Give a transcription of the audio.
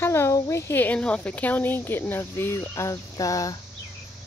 Hello, we're here in Harford County getting a view of the